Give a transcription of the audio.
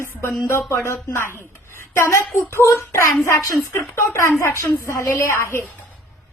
बंद पडत नाहीत. त्यामुळे कुठून transaction, crypto transaction झालेले आहेत.